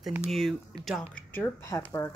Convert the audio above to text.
The new Dr. Pepper.